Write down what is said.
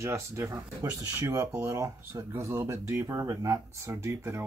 Just different. Push the shoe up a little so it goes a little bit deeper, but not so deep that it'll